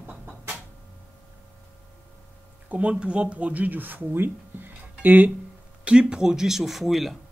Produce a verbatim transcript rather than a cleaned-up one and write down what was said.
Comment nous pouvons produire du fruit et qui produit ce fruit-là?